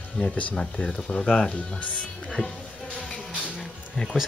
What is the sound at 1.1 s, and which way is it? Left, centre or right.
Speech, left.